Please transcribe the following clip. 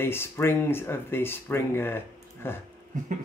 The springs of the Springer.